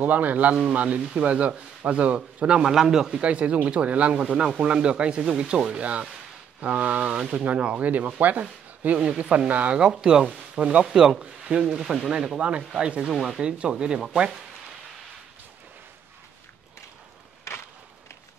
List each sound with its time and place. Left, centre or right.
0.0 s speech: right; by 3.2 s centre
3.2 s speech: right
7.8 s speech: right
8.9 s speech: centre
10.9 s speech: centre
11.8 s speech: centre
12.4 s speech: right
13.0 s speech: centre
13.4 s speech: centre